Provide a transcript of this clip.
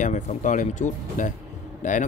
Em phải phóng to lên một chút. Đây. Đấy, nó.